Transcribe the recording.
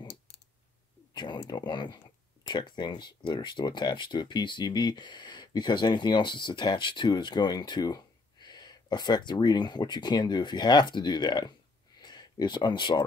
Generally don't want to check things that are still attached to a PCB because anything else that's attached to is going to affect the reading. What you can do if you have to do that is unsolder.